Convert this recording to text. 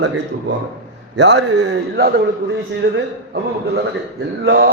கை தூக்குவாங்க. யார் இல்லாதவங்களுக்கு உதவி செய்தது? அபூபக்கர் தான். எல்லா.